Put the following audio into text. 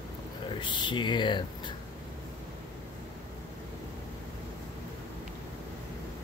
Oh, shit.